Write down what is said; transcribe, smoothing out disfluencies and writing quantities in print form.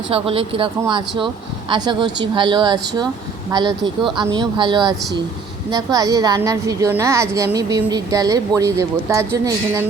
সকলে কীরকম আছো? আশা করছি ভালো আছো, ভালো থেকো, আমিও ভালো আছি। দেখো, আজকে রান্নার ভিডিও না, আজকে আমি বিমরির ডালের বড়ি দেবো। তার জন্য এখানে আমি